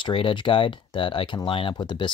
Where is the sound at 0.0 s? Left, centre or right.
Left.